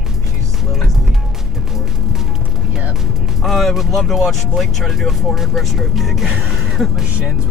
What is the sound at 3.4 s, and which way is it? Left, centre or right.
Speech, centre.